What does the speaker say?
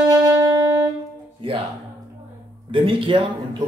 Ya, demikian untuk